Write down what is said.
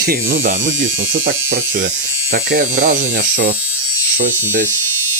Ну да, ну дійсно, це так працює. Таке враження, що щось десь.